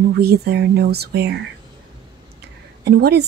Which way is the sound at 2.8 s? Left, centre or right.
Right.